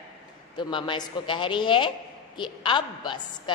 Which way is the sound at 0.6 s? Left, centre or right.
Left.